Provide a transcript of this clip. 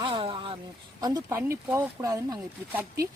வந்து பண்ணி போகக்கூடாதுன்னு நாங்கள் இப்படி கட்டி.